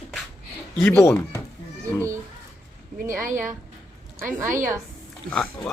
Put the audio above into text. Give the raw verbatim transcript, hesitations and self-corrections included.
Ibon. Bini. Bini Aya. I'm Aya. 아,